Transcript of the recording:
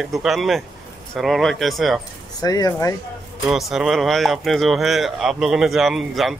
एक दुकान में। सरवर भाई कैसे आप? सही है भाई। तो सरवर भाई आपने जो है आप लोगों ने जानते।